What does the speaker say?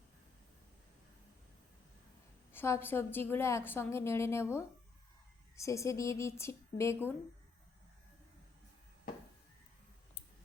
সব সবজিগুলো একসঙ্গে নেড়ে নেব। শেষে দিয়ে দিচ্ছি বেগুন।